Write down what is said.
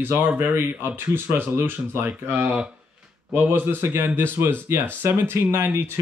These are very obtuse resolutions. Like, what was this again? This was, yeah, 1792.